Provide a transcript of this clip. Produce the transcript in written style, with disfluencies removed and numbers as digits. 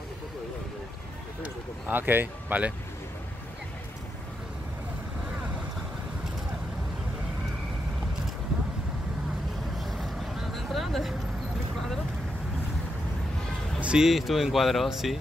Ah, ok, vale. Sí, estuve en cuadro, sí.